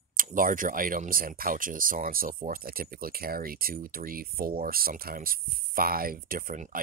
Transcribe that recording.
Larger items and pouches, so on and so forth. I typically carry 2, 3, 4, sometimes 5 different